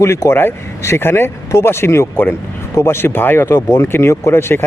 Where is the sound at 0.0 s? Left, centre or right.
Left.